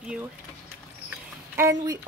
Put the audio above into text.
You. And we